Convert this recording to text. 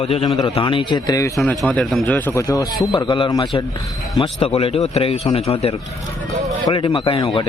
જોજો મિત્રો, ધાણી છે 2376. તમે જોઈ શકો છો, સુપર કલરમાં છે, મસ્ત ક્વોલિટી. 2376, ક્વોલિટીમાં કાંઈ ન ઘટે.